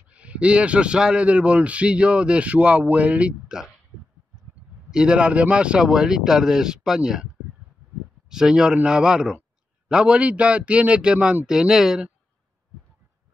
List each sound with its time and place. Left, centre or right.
0.1 s a man's voice: right
4.9 s speech: centre
8.3 s a man's voice: centre